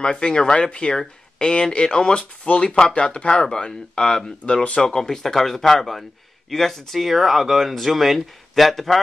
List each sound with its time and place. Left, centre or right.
0.0 s speech: left; by 9.0 s centre